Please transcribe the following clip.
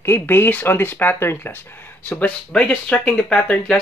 Okay, based on this pattern, class. So by just checking the pattern, class,